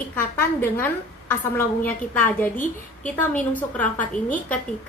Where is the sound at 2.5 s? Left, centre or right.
Left.